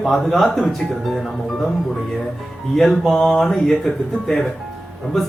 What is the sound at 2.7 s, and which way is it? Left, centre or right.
Mantra, centre.